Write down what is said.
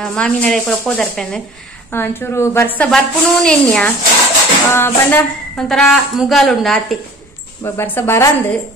ಮಾಮಿ ನಡೆ ಪೂರ ಪೋದರ್ಪೆಂದು ಒಂಚೂರು ಬರ್ಸ ಬರ್ಪುನು ನೆನ್ಯ ಪಂಡ ಒಂಥರ ಮುಗಾಲುಂಡು ಆತಿ ಬರ್ಸ ಬರಂದು.